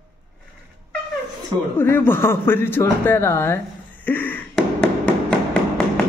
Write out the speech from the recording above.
छोड़। अरे बाप रे, छोड़ते रहा है।